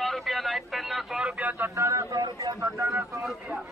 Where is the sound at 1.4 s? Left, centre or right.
Right.